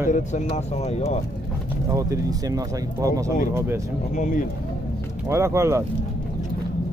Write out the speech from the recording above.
Roteiro de inseminação aí, ó. Tá roteiro de inseminação aqui pro nosso amigo Robertinho. Os mamilos. Olha a qualidade.